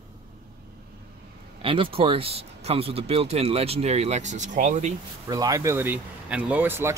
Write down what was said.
And of course, comes with the built-in legendary Lexus quality, reliability, and lowest